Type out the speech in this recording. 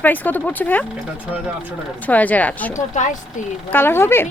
Price কত পড়ছে ভাইয়া? এটা 6800 টাকা। 6800। কালার হবে?